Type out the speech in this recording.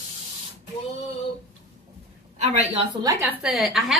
Whoa. All right, y'all. So like I said, I have